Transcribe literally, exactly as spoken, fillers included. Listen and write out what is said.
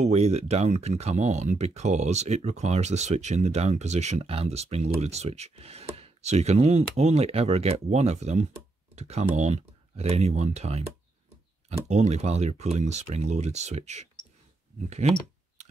Way that down can come on because it requires the switch in the down position and the spring-loaded switch. So you can only ever get one of them to come on at any one time, and only while you're pulling the spring-loaded switch. Okay.